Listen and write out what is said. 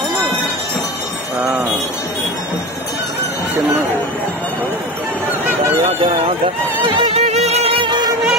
చిన్నది.